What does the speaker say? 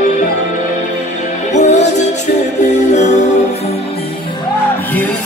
Words are tripping over me. You.